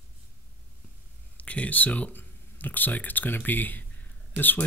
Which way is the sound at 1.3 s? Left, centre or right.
Left.